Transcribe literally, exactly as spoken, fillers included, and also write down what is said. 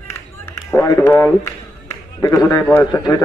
White ball দেখে শুনে। Century.